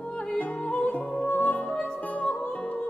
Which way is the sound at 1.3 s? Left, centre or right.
Left.